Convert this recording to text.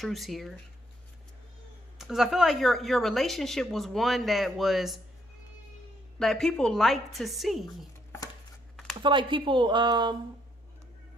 Truce here. Because I feel like your relationship was one that people like to see. I feel like people